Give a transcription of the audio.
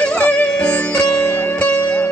(no speech)